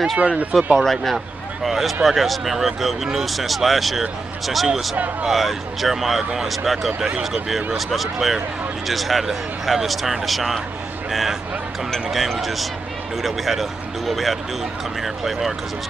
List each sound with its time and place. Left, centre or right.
0.2 s speech: right
0.7 s speech: centre